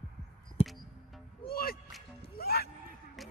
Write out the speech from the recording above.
What? What?